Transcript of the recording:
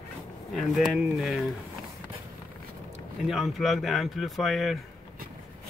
And then you unplug the amplifier.